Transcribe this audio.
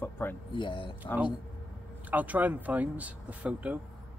Footprint. Yeah. I'll try and find the photo.